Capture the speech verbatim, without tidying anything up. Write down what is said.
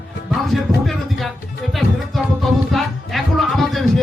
মানুষের ভোটের অধিকার, এটা ফেরত দেওয়ার মতো অবস্থা এখনো আমাদের।